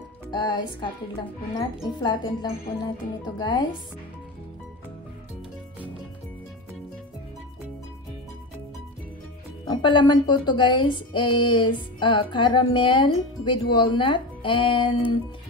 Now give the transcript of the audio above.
Scattered lang po natin. I-flatten lang po natin ito, guys. Ang palaman po to, guys, is caramel with walnut and